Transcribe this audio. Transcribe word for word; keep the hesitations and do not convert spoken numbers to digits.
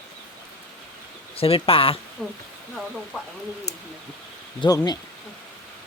ใส่เบ็ดป่า เราลงไปมันนี่ ช่วงนี้.